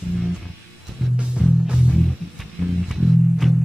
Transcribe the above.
(no speech)